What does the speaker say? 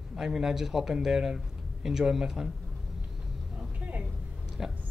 I mean, I just hop in there and enjoy my fun. Okay. Yeah.